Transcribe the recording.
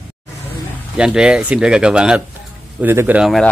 Yang dua sing dua gagah banget. Udah tuh kurang merah.